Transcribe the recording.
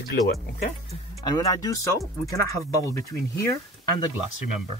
Glue it, okay? And when I do so, we cannot have bubble between here and the glass, remember.